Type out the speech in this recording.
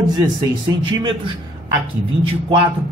16 centímetros, aqui 24.